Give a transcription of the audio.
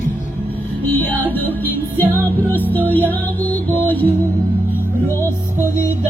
Я до кінця простояв у бою, розповідав.